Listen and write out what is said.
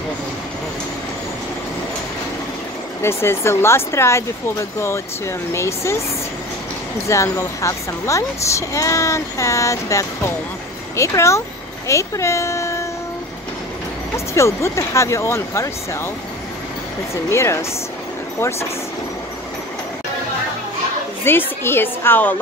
This is the last ride before we go to Macy's. Then we'll have some lunch and head back home. April, April! Must feel good to have your own carousel with the mirrors and horses. This is our